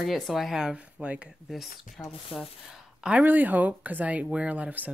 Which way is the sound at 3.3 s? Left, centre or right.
Right.